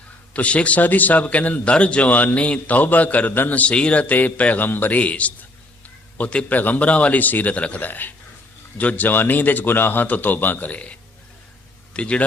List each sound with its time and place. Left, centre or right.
0.3 s a man's voice: left
7.9 s speech: left
11.9 s a man's voice: centre